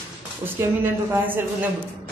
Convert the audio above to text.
उसकी अम्मी ने तो कहा है सिर्फ उन्हें।